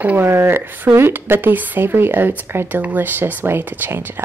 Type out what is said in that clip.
or fruit, but these savory oats are a delicious way to change it up.